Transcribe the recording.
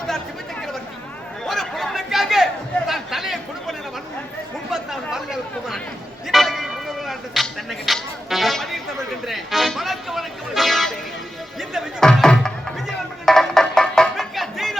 சிவ சக்கரவர்த்தி ஒரு புலவனுக்காக தான் தலையை கொடுப்பன் என முன்பத்தான் வல்லல் குமரன் இத்தகைய முன்னோர்களான தன்னகன் பணியில் தவறுகின்ற வணக்க வணக்கம். இந்த விஜயவர்மன் மிக்க.